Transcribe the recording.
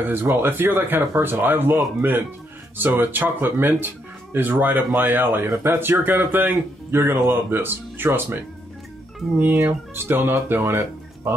As well. If you're that kind of person, I love mint. So a chocolate mint is right up my alley. And if that's your kind of thing, you're gonna love this. Trust me. Yeah, still not doing it.